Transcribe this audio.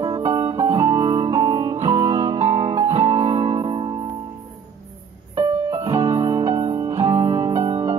(no speech)